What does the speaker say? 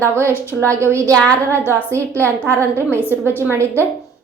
ಅವು ಎಷ್ಟು ಚಲೋ ಆಗ್ಯಾವ. ಇದು ಯಾರ ದೋಸೆ ಹಿಟ್ಲೆ ಅಂತಾರನ್ರಿ ಮೈಸೂರು ಬಜ್ಜಿ ಮಾಡಿದ್ದೆ.